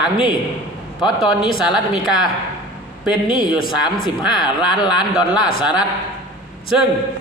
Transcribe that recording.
างหนี้เพราะตอนนี้สหรัฐอเมริกา เป็นหนี้อยู่ 35 ล้านล้านดอลลาร์สหรัฐ ซึ่ง